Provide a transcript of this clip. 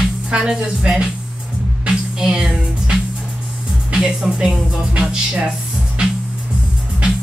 Kind of just vent and get some things off my chest.